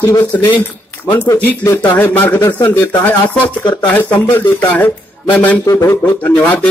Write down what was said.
स्नेह मन को जीत लेता है, मार्गदर्शन देता है, आश्वस्त करता है, संबल देता है। मैं मैम को बहुत बहुत धन्यवाद।